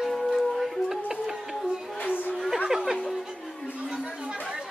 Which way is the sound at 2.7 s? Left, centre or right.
Centre.